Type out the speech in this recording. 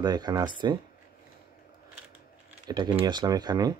এখানে আসছে, এটাকে নিয়ে আসলাম এখানে।